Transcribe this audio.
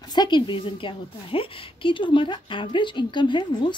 second reason क्या होता है कि जो हमारा एवरेज इनकम है वो